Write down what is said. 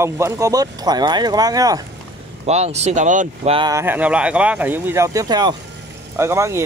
Vẫn có bớt thoải mái cho các bác nhá. Vâng, xin cảm ơn và hẹn gặp lại các bác ở những video tiếp theo. Đây các bác nhìn.